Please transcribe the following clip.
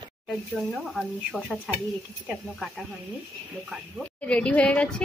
এটার জন্য আমি শসা ছাড়িয়ে রেখেছি, এখনো কাটা হয়নি, এগুলো কাটবো। রেডি হয়ে গেছে।